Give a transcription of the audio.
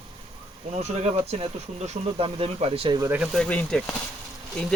1500 টাকা পাচ্ছেন এত সুন্দর সুন্দর দামি দামি পাড়ি শাড়িগুলো। দেখেন তো একবার ইনটেক।